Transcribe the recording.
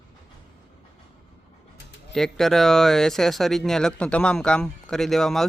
Tractor એસેસરીઝને લગતું તમામ કામ કરી દેવામાં આવશે.